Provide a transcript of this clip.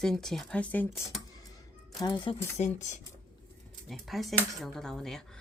9cm, 8cm, 8에서 9cm, 네, 8cm 정도 나오네요.